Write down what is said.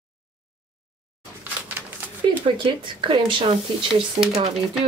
Bir paket krem şanti içerisine ilave ediyorum.